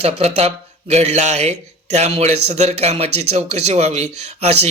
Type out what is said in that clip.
प्रताप घडला आहे. त्यामुळे सदर कामाची चौकशी व्हावी अशी.